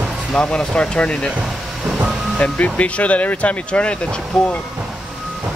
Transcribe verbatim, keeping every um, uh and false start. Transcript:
So now I'm gonna start turning it. And be, be sure that every time you turn it that you pull.